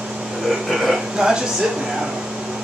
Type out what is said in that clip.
No, it's just sitting there. I don't know.